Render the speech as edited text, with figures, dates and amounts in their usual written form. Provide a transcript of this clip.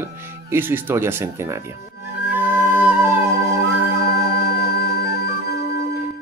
Y su historia centenaria.